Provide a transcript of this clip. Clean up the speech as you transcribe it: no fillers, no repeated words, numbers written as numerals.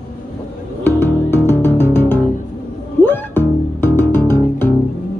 (no speech)